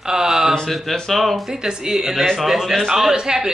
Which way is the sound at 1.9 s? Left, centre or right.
Centre.